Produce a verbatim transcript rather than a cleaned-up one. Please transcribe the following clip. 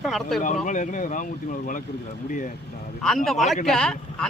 நடத்த இருக்கிறோம். அவர் மேல ஏற்கனவே ராமமூர்த்தி மேல ஒரு வழக்கு இருக்குது, முடிய அந்த வழக்கை.